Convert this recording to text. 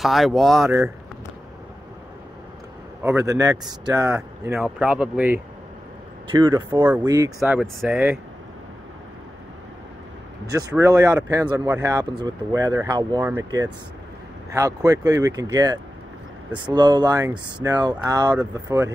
High water over the next, you know, probably 2 to 4 weeks, I would say. Just really all depends on what happens with the weather, how warm it gets, how quickly we can get this low-lying snow out of the foothills.